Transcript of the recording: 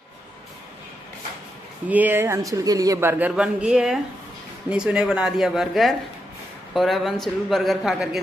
ये अंशुल के लिए बर्गर बन गई है, निशु ने बना दिया बर्गर और अब अंशुल बर्गर खा करके।